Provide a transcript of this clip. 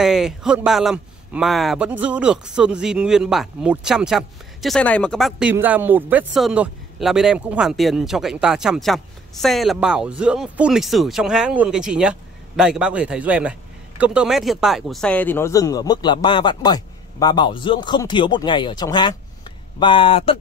Hơn 35 mà vẫn giữ được sơn zin nguyên bản 100%. Chiếc xe này mà các bác tìm ra một vết sơn thôi là bên em cũng hoàn tiền cho các anh ta 100%. Xe là bảo dưỡng full lịch sử trong hãng luôn các anh chị nhé. Đây các bác có thể thấy giúp em này. Công tơ mét hiện tại của xe thì nó dừng ở mức là 3,7 vạn và bảo dưỡng không thiếu một ngày ở trong hãng. Và tất